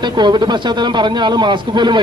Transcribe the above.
Covid പശ്ചാത്തലം പറഞ്ഞ ആള് മാസ്ക് പോലും.